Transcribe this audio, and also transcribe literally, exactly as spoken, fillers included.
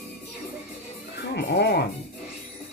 Come on.